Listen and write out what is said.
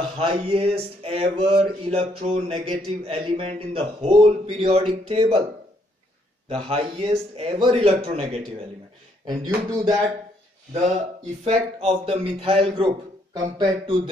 Highest ever electronegative element in the whole periodic table. The highest ever electronegative element. And due to that, the effect of the methyl group compared to